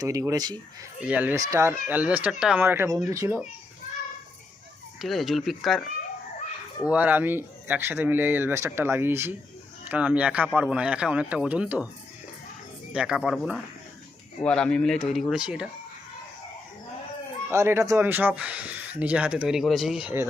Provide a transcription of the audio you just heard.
তৈরি করেছি। এই যে অ্যালবেস্টারটা আমার একটা বন্ধু ছিল, ঠিক আছে, জুলফিকার, ও আর আমি একসাথে মিলে এই অ্যালবেস্টারটা লাগিয়েছি। কারণ আমি একা পারবো না, একা অনেকটা ওজন তো, একা পারবো না। ও আর আমি মিলেই তৈরি করেছি এটা। আর এটা তো আমি সব নিজে হাতে তৈরি করেছি।